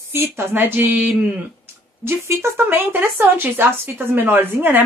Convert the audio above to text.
Fitas, né? De fitas também é interessante. As fitas menorzinhas, né?